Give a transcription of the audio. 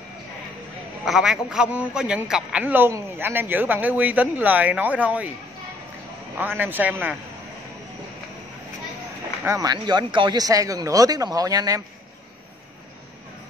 Và Hồng An cũng không có nhận cọc ảnh luôn, anh em giữ bằng cái uy tín lời nói thôi. Đó, anh em xem nè. Đó, mà ảnh vô ảnh coi chiếc xe gần nửa tiếng đồng hồ nha anh em.